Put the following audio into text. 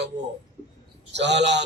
చాలా.